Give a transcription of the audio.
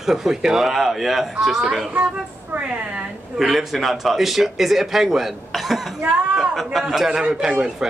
We are. Wow, yeah, just a little bit. I have a friend who lives in Antarctica. Is it a penguin? No, no. You don't have a penguin friend.